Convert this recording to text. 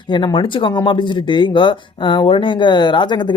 என்னை மன்னிச்சுக்கோங்கம்மா அப்படின்னு சொல்லிட்டு இங்க உடனே எங்க ராஜாங்கத்துக்கு.